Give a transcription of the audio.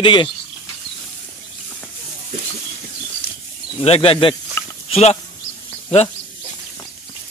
এদিকে দেখ দেখ দেখ, সুদা যা।